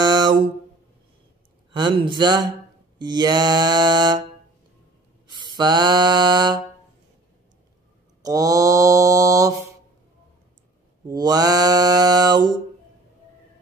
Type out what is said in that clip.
Hamzah, ya, fa, qaf, waw.